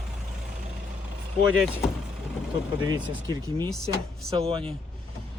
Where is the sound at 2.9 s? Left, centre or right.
Centre.